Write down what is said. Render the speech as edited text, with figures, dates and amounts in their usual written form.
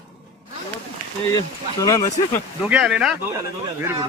चला नशीब. दोघे आले ना? दोघे आले, दोघे आले. Very good.